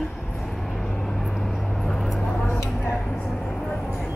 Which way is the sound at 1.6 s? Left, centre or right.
Centre.